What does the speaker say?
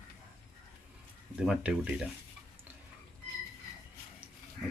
ഇത് മറ്റേ കുട്ടിയിലാണ്.